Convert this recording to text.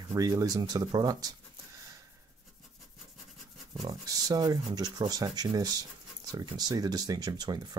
Realism to the product. Like so. I'm just cross-hatching this so we can see the distinction between the front